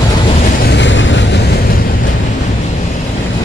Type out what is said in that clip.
(no speech)